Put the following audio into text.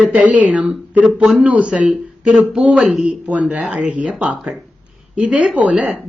தெள்ளேணம், திரு பொன்னூசல், திரு பூவல்லி போன்ற அழகிய பாக்கள். இதே போல